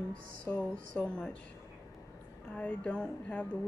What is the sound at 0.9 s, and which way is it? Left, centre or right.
Speech, centre.